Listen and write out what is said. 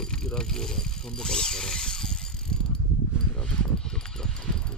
Biraz zor abi. Sonunda balık var abi. Herhalde arkadaş bıraktı.